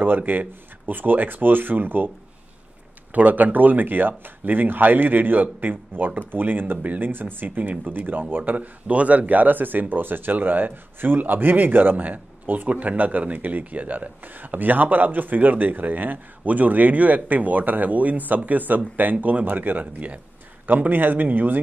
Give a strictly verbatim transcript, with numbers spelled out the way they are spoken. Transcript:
भर के उसको एक्सपोज फ्यूल को थोड़ा कंट्रोल में किया, leaving highly radioactive water pooling in the buildings and seeping into the ground water. दो हज़ार ग्यारह से सेम प्रोसेस चल रहा है, फ्यूल अभी भी गर्म है और उसको ठंडा करने के लिए किया जा रहा है। अब यहां पर आप जो फिगर देख रहे हैं वो जो radio active water है वो इन सब के सब टैंकों में भर के रख दिया है। Company has been using.